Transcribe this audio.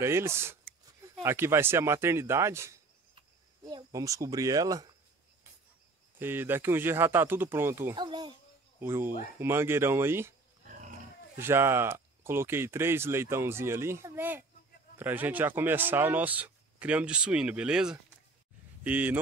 Eles. Aqui vai ser a maternidade. Vamos cobrir ela. E daqui um dia já tá tudo pronto. O mangueirão aí. Já coloquei 3 leitãozinhos ali. Pra gente já começar o nosso criamo de suíno, beleza? E não